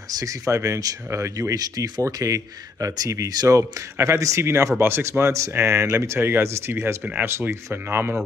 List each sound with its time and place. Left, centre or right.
0.1 s speech: right
7.0 s speech: centre
7.2 s speech: right